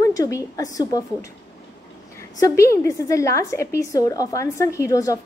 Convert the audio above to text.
To be a superfood. So being this is the last episode of Unsung Heroes of